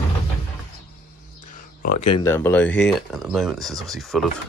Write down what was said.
Right, going down below here, at the moment this is obviously full of